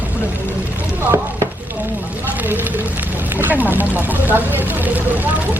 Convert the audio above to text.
살짝 맛만 봐봐.